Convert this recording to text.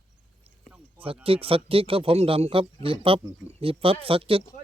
สักจึกสักจึกครับผมดำครับบีบปั๊บบีบปั๊บสักจึก